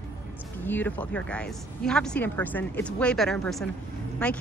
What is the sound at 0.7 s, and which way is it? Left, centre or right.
A woman's voice, centre.